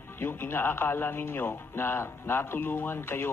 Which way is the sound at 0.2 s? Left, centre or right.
Left.